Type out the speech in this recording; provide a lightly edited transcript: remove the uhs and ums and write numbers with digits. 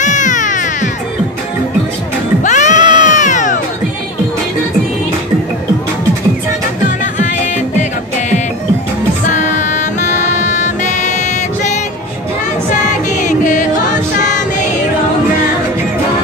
Wow! 차갑거나 아예 뜨겁게. Summer magic 반짝인 그 ocean 위로.